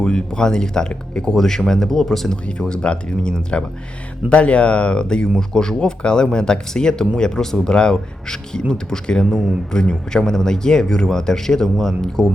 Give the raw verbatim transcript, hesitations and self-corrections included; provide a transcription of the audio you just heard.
Поганий ліхтарик, якого, до речі, в мене не було, просто не хотів його збирати, він мені не треба. Далі я даю йому кожу вовка, але в мене так все є, тому я просто вибираю шкі... ну, типу шкіряну броню. Хоча в мене вона є, в Юри вона теж є, тому вона нікому.